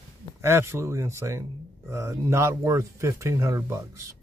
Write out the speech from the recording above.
Absolutely insane. Not worth 1,500 bucks.